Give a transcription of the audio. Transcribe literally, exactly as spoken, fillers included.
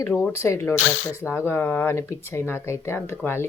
Road సైడ్లో dresses లాగా అనిపించాయి నాకైతే, అంత క్వాలిటీ.